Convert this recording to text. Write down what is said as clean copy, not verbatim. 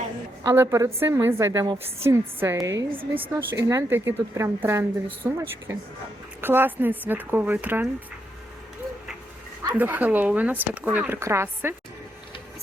Але перед цим ми зайдемо в Сінсей, звісно ж, і гляньте, які тут прям трендові сумочки. Класний святковий тренд до Хеллоуіна, святкові прикраси.